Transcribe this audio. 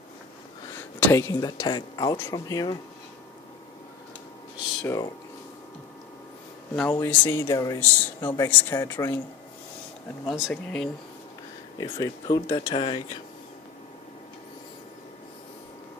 Taking the tag out from here. So now we see there is no backscattering, and once again if we put the tag,